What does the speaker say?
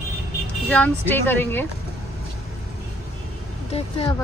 जहाँ हम स्टे करेंगे। देखते हैं।